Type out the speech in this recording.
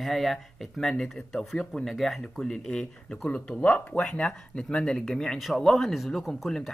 النهاية اتمنت التوفيق والنجاح لكل الطلاب، وإحنا نتمنى للجميع ان شاء الله، وهننزل لكم كل امتحان.